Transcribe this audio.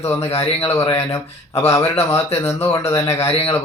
വന്ന് കാര്യങ്ങൾ പറയാനും അപ്പോൾ അവരുടെ മുഖത്ത് നിന്നുകൊണ്ട് തന്നെ കാര്യങ്ങൾ.